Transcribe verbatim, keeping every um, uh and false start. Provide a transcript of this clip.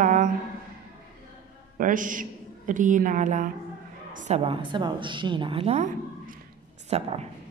وعشرين على سبعة، سبعة وعشرين على سبعة.